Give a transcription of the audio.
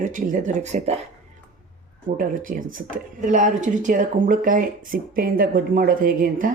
ರುಚಿ ಇಲ್ಲದೆ ದೊರಕ ಸಹಿತ ಊಟ ರುಚಿ ಅನಿಸುತ್ತೆ. ಇದರಲ್ಲಿ ಆ ರುಚಿ ರುಚಿಯಾದ ಕುಂಬಳಕಾಯಿ ಸಿಪ್ಪೆಯಿಂದ ಗೊಜ್ಜು ಮಾಡೋದು ಹೇಗೆ ಅಂತ.